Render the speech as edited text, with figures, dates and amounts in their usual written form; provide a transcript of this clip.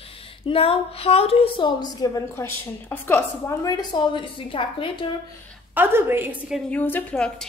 Now, how do you solve this given question? Of course, one way to solve it is using calculator. Other way is you can use a clerk.